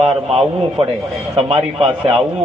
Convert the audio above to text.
આવવું પડે, તમારી પાસે આવવું.